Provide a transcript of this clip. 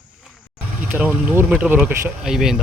ಈ ಥರ ಒಂದು 100 ಮೀಟ್ರ್ ಬರ್ಬೇಕಷ್ಟೆ ಹೈವೇಯಿಂದ.